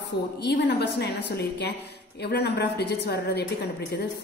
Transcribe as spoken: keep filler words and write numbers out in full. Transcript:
Four. Even numbers நான் என்ன சொல்லியிருக்கேன்? எவ்வளோ number of digits வர்றது எப்படி கண்டுபிடிக்கிறது?